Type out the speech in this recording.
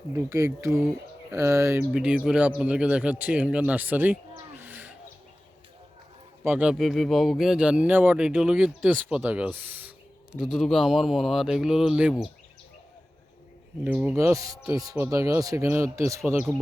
ঢুকে একটু ভিডিও করে আপনাদেরকে দেখাচ্ছি এখানকার নার্সারি। পাকা পেঁপে পাবো কিনা জানি না, বাট এটা হলো কি তেজপাতা গাছ যতটুকু আমার মনে হয়। আর এগুলো হলো লেবু, লেবু গাছ, তেজপাতা গাছ। এখানে তেজপাতা খুব।